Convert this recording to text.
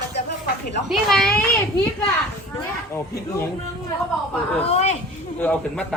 จะเพิ่มความเผ็ดแล้ว นี่ไงพริกอ่ะ เอาพริกอีหยัง โอ้ย เออเอาขึ้นมา